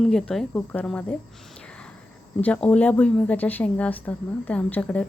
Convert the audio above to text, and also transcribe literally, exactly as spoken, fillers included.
घेतो आहे कुकरमध्ये. ज्या ओल्या भुईमुगाच्या शेंगा असतात ना, त्या आमच्याकडे.